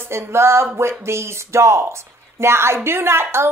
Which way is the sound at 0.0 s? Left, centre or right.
Right.